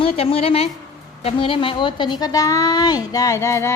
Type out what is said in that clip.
มือจับมือได้ไหมจับมือได้ไหมโอ้ตัวนี้ก็ได้ได้ได้ได้